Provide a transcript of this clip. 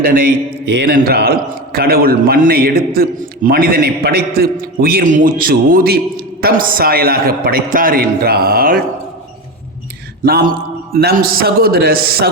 தண்டனை? ஏனென்றால் கடவுள் மண்ணை எடுத்து மனிதனை படைத்து உயிர் மூச்சு ஊதி தம் சாயலாக படைத்தார் என்றால், நாம் நம் சகோதர